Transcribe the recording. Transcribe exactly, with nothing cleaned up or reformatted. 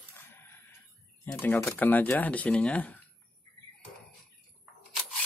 Ya, tinggal tekan aja di sininya.